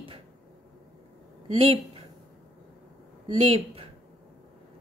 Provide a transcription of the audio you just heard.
Lip, lip.